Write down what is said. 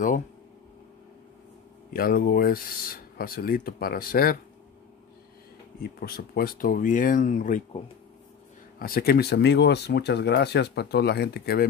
Y algo es facilito para hacer y por supuesto bien rico. Así que, mis amigos, muchas gracias para toda la gente que ve.